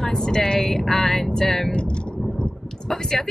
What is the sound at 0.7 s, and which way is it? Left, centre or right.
Speech, centre.